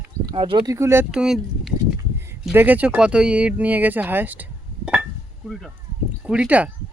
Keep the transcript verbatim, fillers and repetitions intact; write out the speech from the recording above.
আর রফিকুলের তুমি দেখেছো কত ইট নিয়ে গেছে হায়েস্ট? কুড়িটা। কুড়িটা।